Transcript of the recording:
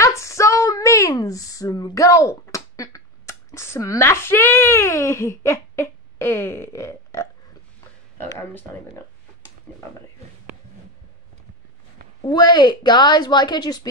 That's so mean. Good old Smashy. Okay, I'm just not even gonna. I'm out of here. Wait, guys, why can't you speak?